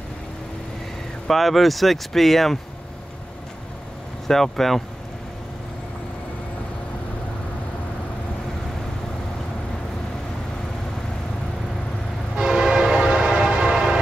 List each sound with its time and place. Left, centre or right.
1.3 s speech: centre
4.3 s speech: centre
12.4 s train: centre